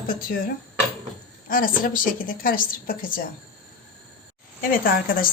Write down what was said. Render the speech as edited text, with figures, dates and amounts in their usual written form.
Kapatıyorum. Ara sıra bu şekilde karıştırıp bakacağım. Evet arkadaşlar.